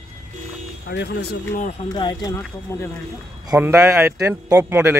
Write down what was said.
আৰু এইখন হৈছে আপোনাৰ হণ্ডা i10 হয়, টপ মডেল হয় এইটো। Hyundai i10 top model.